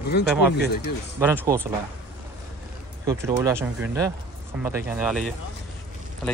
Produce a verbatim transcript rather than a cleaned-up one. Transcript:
Birinchi qo'lmiz aka biz. Birinchi qo'lsizlar. Ko'pchilik o'ylashi mumkinda, qimmat ekan haligi.